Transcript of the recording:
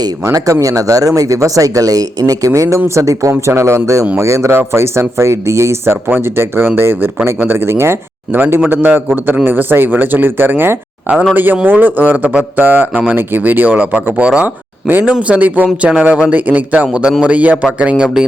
வணக்கம் எனது அருமை விவசாயிகளை, இன்னைக்கு மீண்டும் சந்திப்போம் சேனல் வந்து மகேந்திரா 575 DI Sarpanch tractor வந்து விற்பனைக்கு வந்திருக்குதுங்க. இந்த வண்டி மட்டும்தான் கொடுத்துருன்னு விவசாயி விலை சொல்லியிருக்காருங்க. அதனுடைய முழு விவரத்தை பார்த்தா நம்ம இன்னைக்கு வீடியோவில் பார்க்க போகிறோம். மீண்டும் சந்திப்போம் சேனலை வந்து இன்னைக்கு தான் முதன்முறையாக பார்க்குறீங்க.